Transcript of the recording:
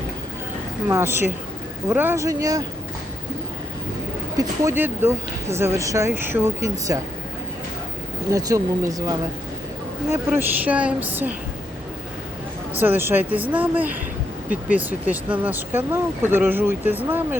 Наші враження підходять до завершаючого кінця. На цьому ми з вами не прощаємося. Залишайтесь з нами, підписуйтесь на наш канал, подорожуйте з нами.